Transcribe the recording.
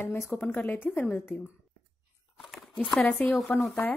मैं इसको ओपन कर लेती हूँ, फिर मिलती हूँ। इस तरह से ये ओपन होता है।